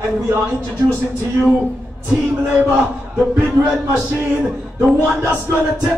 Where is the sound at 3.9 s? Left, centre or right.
Right.